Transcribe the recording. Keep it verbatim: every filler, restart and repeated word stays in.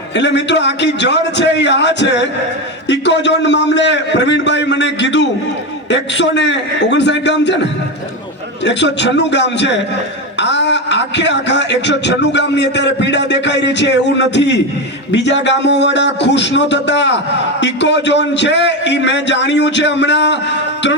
એટલે મિત્રો, આખી જડ છે એ આ છે. ઇકોઝોન મામલે પ્રવીણભાઈ મને કીધું, એકસો ને ઓગણસાઠ ગામ છે ને, એકસો છન્નું ગામ છે. આ આખે આખા એકસો છન્નું ગામની અત્યારે પીડા દેખાઈ રહી છે. એવું નથી, બીજા ગામો વાળા ખુશ ન થતા. ઇકોઝોન છે એ મેં જાણ્યું છે હમણાં. ત્રણ.